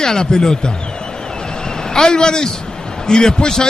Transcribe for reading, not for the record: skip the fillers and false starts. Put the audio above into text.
La pelota. Álvarez y después a